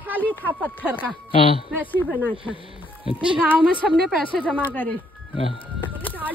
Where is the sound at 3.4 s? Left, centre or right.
Centre.